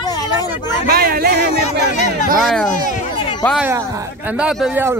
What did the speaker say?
Vaya, aléjeme, pues. Vaya, vaya, andate, diablo.